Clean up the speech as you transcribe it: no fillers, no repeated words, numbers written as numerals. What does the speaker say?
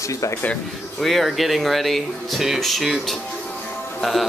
She's back there. We are getting ready to shoot.